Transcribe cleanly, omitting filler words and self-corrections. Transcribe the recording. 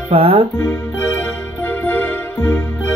Fa.